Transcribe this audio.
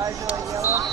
Elijah yellow.